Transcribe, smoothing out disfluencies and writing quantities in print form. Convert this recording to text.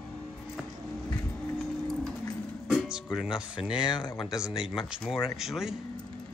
It's good enough for now. That one doesn't need much more actually.